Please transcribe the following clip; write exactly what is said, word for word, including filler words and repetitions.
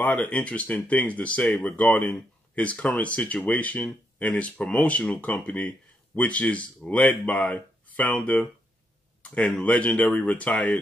Lot of interesting things to say regarding his current situation and his promotional company, which is led by founder and legendary retired.